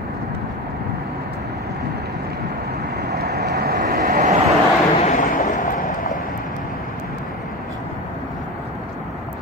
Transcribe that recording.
(no speech)